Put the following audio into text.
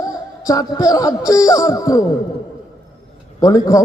চারটে রাজ্যেই হারতো। বলি।